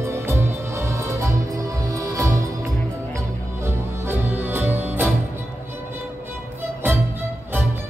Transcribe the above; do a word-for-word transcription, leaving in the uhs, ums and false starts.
(no speech)